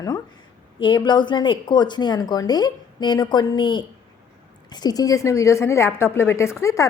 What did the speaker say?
ఏ బ్లౌజ్లైనా ఎక్కువ వచ్చినాయి అనుకోండి, నేను కొన్ని స్టిచ్చింగ్ చేసిన వీడియోస్ అన్ని ల్యాప్టాప్లో పెట్టేసుకుని.